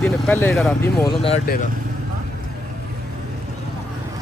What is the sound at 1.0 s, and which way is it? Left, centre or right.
Speech, centre.